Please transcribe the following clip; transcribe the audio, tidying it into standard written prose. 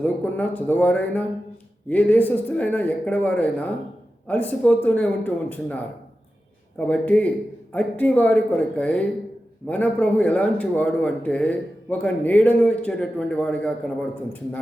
చదువుకున్న చదువారైనా, ఏ దేశస్తులైనా, ఎక్కడ వారైనా అలసిపోతూనే ఉంటూ ఉంటున్నారు. కాబట్టి అట్టి వారి కొరకై మన ప్రభు ఎలాంటి వాడు అంటే ఒక నీడను ఇచ్చేటటువంటి వాడిగా కనబడుతుంటున్నాడు.